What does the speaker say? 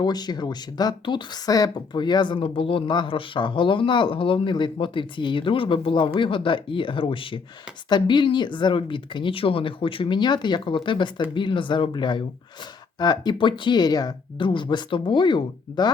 Гроші, гроші. Да? Тут все пов'язано було на грошах. Головний лейтмотив цієї дружби була вигода і гроші. Стабільні заробітки. Нічого не хочу міняти, я коло тебе стабільно заробляю. І потеря дружби з тобою, да,